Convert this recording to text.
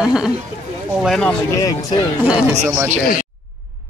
All in on the gig too. Thank you so much, Aaron.